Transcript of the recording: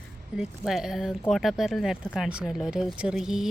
ഇത് കോട്ടപ്പേറിൽ നേരത്തെ കാണിച്ചിട്ടുണ്ടല്ലോ, ഒരു ചെറിയ.